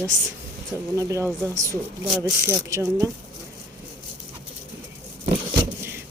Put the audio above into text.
Tabii buna biraz daha su ilavesi yapacağım ben.